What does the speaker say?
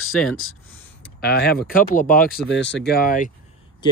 Sense. I have a couple of boxes of this. A guy